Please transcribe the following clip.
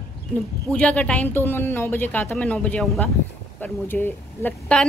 पूजा का टाइम तो उन्होंने 9 बजे कहा था, मैं 9 बजे आऊँगा, पर मुझे लगता।